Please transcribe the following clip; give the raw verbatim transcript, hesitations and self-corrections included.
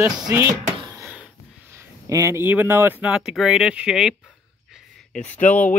This seat, and even though it's not the greatest shape, it's still a